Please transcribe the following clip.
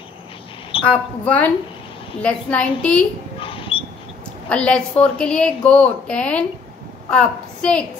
Up 1, less 90 और less 4 के लिए गो 10, अप 6।